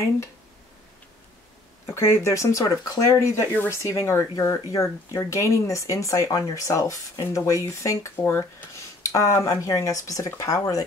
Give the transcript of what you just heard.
Okay, there's some sort of clarity that you're receiving, or you're gaining this insight on yourself and the way you think, or I'm hearing a specific power that